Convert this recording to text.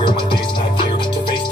My days not clear to face.